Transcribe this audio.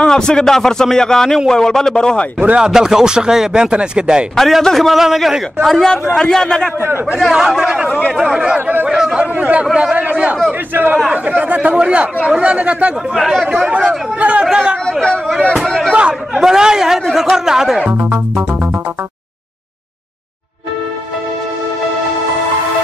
Habsiga dhaa farsamo yaqaanin way walba la barohay. Waryaa dalka u shaqeeya, beentana iska daaya. Aryaa dalka maadaa naga xiga. Aryaa naga tag. Naga tag waryaa, waryaa naga tag. Naga taga. Balaayahay idinka kor dhacdee.